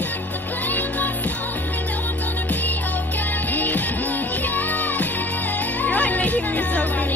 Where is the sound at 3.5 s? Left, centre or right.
Left.